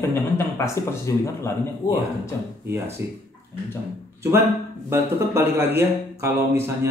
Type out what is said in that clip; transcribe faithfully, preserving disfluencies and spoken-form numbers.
Kencang-kencang pasti posisi winger larinya wah Iya. kencang. Iya sih. Kencang. Cuman ba- tetap balik lagi ya, kalau misalnya.